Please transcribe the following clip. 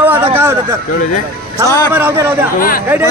आता काय होतं तर? राहू द्या, राहू द्या. काही.